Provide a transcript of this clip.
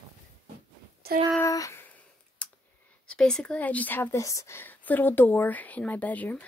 Ta-da! So basically I just have this little door in my bedroom.